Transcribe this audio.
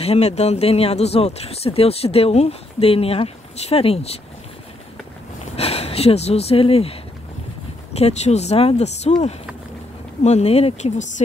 Remedando o DNA dos outros. Se Deus te deu um DNA diferente. Jesus, ele quer te usar da sua maneira que você.